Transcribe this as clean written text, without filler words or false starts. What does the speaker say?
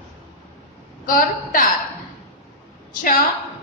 કરતાર. છ.